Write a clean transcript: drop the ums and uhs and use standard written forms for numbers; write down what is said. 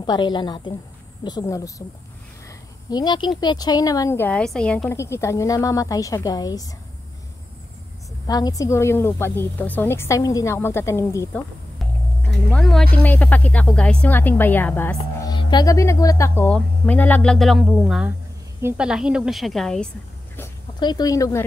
Parela natin. Lusog na lusog. Yung aking pechay naman guys, ayan, kung nakikita nyo, namamatay siya guys. Pangit siguro yung lupa dito. So next time hindi na ako magtatanim dito. And one more thing may ipapakita ako guys, yung ating bayabas. Kagabi nagulat ako, may nalaglag dalawang bunga. Yun pala, hinog na siya guys. Okay, ito hinog na.